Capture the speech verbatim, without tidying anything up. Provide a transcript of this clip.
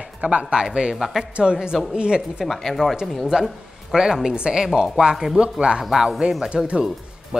Các bạn tải về và cách chơi sẽ giống y hệt như phiên bản Android trước mình hướng dẫn. Có lẽ là mình sẽ bỏ qua cái bước là vào game và chơi thử. Bởi